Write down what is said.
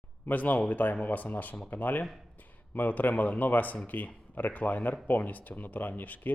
Ми знову вітаємо вас на нашому каналі. Ми отримали новесенький реклайнер повністю в натуральній шкірі.